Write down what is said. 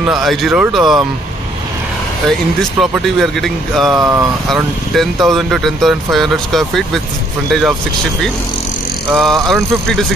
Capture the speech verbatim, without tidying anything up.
I G Road. Um, uh, in this property we are getting uh, around ten thousand to ten thousand five hundred square feet with frontage of sixty feet, uh, around fifty to sixty.